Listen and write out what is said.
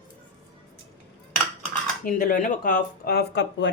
ఇందులోనే ఒక half cup వరకు.